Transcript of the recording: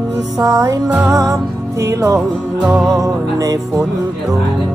สายน้ำที่ล่องลอยในฝนโปรย